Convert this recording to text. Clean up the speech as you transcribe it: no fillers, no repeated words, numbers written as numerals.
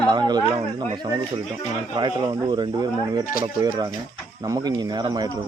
மரங்களுக்கெல்லாம் வந்து நம்ம சுமக்க சொல்லிட்டோம். ஏன்னா டிராக்டரில் வந்து ஒரு 2 பேர் 3 பேர் கூட போயிடுறாங்க. நமக்கு இங்கே நேரம் ஆகிட்டு இருக்கும்.